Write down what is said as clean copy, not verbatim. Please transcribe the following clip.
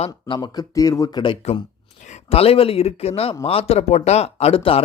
நமக்கு தீர்வு கிடைக்கும். தலைவலி இருக்குன்னா மாத்திரை போட்டால் அடுத்த அரை